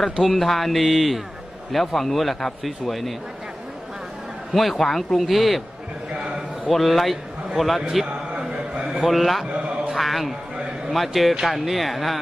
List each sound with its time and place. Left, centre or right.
0.2 s a man's voice: centre
4.5 s a man's voice: centre
6.1 s a sound: right
6.7 s a man's voice: centre
8.7 s a sound: centre
9.0 s a man's voice: centre